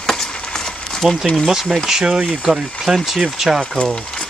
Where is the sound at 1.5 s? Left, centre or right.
Centre.